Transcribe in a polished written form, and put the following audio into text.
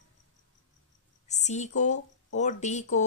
सी को और डी को।